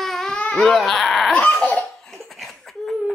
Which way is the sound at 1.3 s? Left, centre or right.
Centre.